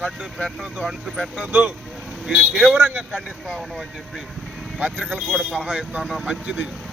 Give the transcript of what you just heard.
అడ్డు పెట్టొద్దు, అంటు పెట్టొద్దు, ఇది తీవ్రంగా ఖండిస్తా ఉన్నాం అని చెప్పి పత్రికలకు కూడా సలహా ఇస్తా ఉన్నాం. మంచిది.